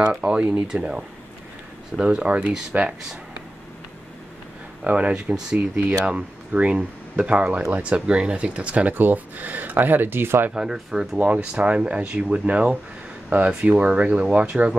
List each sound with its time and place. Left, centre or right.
0.0 s speech: centre
0.7 s speech: centre
4.8 s speech: right
8.9 s speech: right
10.5 s speech: centre
11.1 s speech: right
13.7 s speech: right